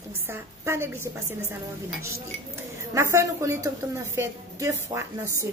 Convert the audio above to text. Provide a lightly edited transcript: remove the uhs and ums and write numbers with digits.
Konsa, pa neglije pase nan salon an vin achte. M ap fè nou konnen tonmtonm nan fèt 2 fwa nan semèn.